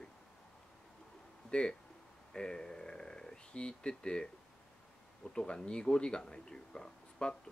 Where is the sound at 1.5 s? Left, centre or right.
Left.